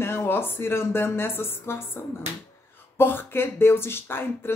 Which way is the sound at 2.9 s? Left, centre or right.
Left.